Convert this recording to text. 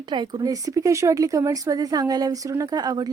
Try करून recipe कशी वाटली कमेंट्समध्ये सांगायला विसरू नका. आवडली.